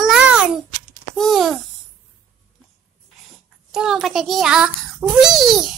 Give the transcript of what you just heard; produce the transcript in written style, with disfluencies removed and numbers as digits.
Jalan. Kita lompat aja ya. Wih.